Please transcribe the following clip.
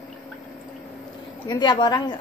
Mungkin tiap orang.